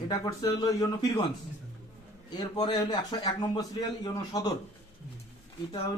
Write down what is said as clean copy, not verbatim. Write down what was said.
এটা করছে হলো ইউনো পীরগঞ্জ। এরপরে হলো 101 নম্বর সিরিয়াল ইউনো সদর। এটা।